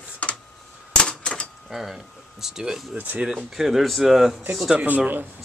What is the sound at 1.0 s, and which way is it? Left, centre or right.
Typewriter, centre.